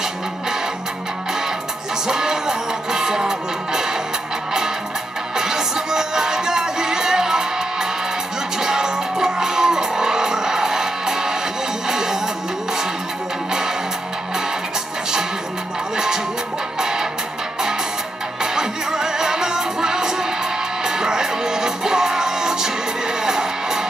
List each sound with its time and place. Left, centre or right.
2.0 s music: centre
5.3 s music: centre
16.8 s music: centre
18.4 s music: centre